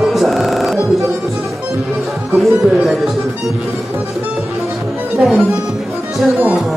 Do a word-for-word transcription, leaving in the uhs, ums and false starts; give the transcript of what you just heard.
Usare un atteggiamento seduttivo. Comunque è meglio seduttivo. Bene, c'è un uomo.